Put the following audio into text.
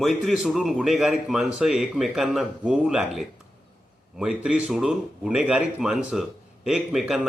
मैत्री सोडून गुन्हेगारीत माणसं एकमेकांना गोवू लागलेत. मैत्री सोडून गुन्हेगारीत माणसं एकमेकांना.